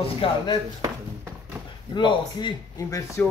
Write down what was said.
Scarlet, Loki in versione.